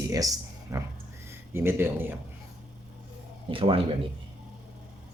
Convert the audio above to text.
4S เนาะ BMS เดิมนี่ครับ นี่เขาวางอยู่แบบนี้